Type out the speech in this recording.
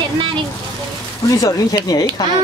पुलिसहरू नि खेद्ने है खाना।